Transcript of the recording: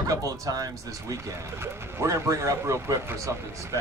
A couple of times this weekend. We're going to bring her up real quick for something special.